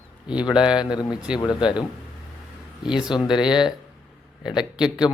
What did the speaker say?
ഇവിടെ നിർമ്മിച്ച് ഇവിടെ തരും. ഈ സുന്ദരിയെ ഇടയ്ക്കൊക്കെ.